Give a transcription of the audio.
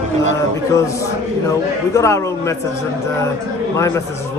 Because, you know, we got our own methods, and my methods as well.